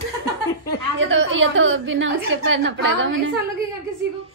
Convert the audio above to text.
ये तो बिना उसके पहनना पड़ेगा। मैंने ऐसा लगेगा किसी को।